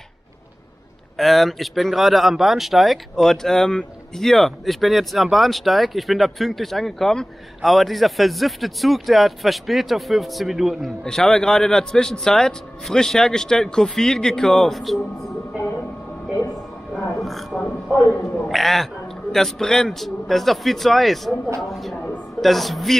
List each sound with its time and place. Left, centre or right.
1.1 s a man's voice: centre
17.2 s a sound: centre
17.9 s a woman's voice: left
18.2 s speech: centre